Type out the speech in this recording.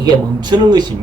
이게 멈추는 것이.